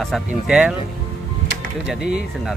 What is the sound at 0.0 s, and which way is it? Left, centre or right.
Speech, centre.